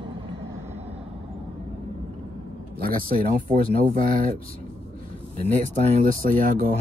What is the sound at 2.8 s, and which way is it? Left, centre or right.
Speech, right.